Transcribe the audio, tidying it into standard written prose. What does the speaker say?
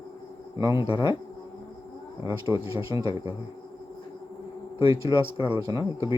নং ধারায় রাষ্ট্রপতি শাসন জারিত হয়। তো এই ছিল আজকের আলোচনা। তো।